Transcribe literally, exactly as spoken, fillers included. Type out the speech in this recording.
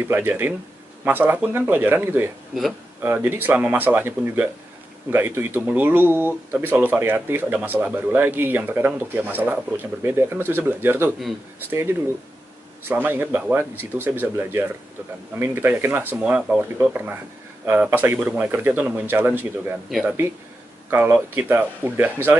Dipelajarin, masalah pun kan pelajaran gitu ya. Betul. Eh, jadi selama masalahnya pun juga nggak itu-itu melulu, tapi selalu variatif, ada masalah baru lagi, yang terkadang untuk tiap masalah approach-nya berbeda, kan masih bisa belajar tuh. Hmm. Stay aja dulu. Selama ingat bahwa di situ saya bisa belajar, gitu kan. I mean, kita yakin lah semua power people pernah eh, pas lagi baru mulai kerja tuh nemuin challenge gitu kan. Yeah. Tapi kalau kita udah misalnya.